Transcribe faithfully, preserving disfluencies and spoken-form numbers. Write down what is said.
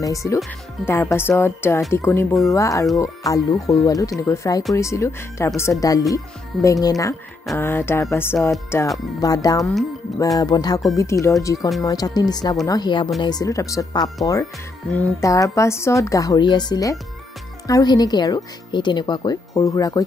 বনাইছিলোঁ। তাৰপাছত টিকনি বৰুৱা আৰু আলু, সৰু আলু তেনেকৈ ফ্ৰাই কৰিছিলোঁ। তাৰপাছত দালি, বেঙেনা, তাৰপাছত বাদাম, বন্ধাকবি তিলৰ যিখন মই চাটনি নিচিনা বনাওঁ সেয়া বনাইছিলোঁ। তাৰপিছত পাপৰ, তাৰপাছত গাহৰি আছিলে আৰু সেনেকৈ আৰু সেই তেনেকুৱাকৈ সৰু সুৰাকৈ।